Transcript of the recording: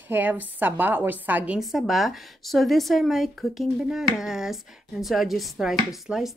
Have saba or saging saba. So these are my cooking bananas. And so I just try to slice